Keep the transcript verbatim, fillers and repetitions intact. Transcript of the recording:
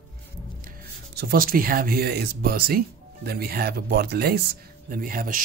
So first we have here is Bercy, then we have a Bordelaise, then we have a